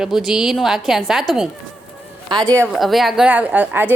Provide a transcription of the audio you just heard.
પ્રભુજીનું આખ્યાન સાતમું. આજે હવે આગળ આજે.